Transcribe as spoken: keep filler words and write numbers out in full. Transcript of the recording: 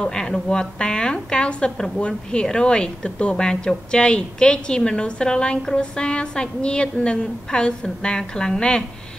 អនុវត្តតាម កៅសិបប្រាំបួនភាគរយ ទទួលបានជោគជ័យ។ គេជាមនុស្សស្រឡាញ់គ្រួសារ សាច់ញាតិ និងផៅសន្តានខ្លាំងណាស់។